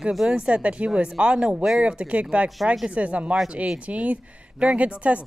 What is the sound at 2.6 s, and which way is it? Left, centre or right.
Speech, centre.